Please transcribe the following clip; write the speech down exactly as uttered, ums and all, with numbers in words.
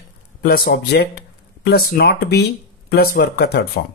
plus object plus not be plus verb का third form.